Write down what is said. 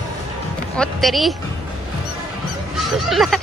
ओ तेरी।